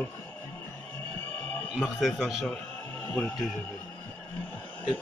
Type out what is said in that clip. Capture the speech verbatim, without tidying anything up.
Marseille s'en charge pour le T G V.